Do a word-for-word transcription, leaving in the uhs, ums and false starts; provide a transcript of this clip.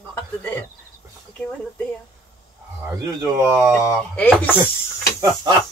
어떠세요? 기분 어때요? 아주 좋아. 에이씨.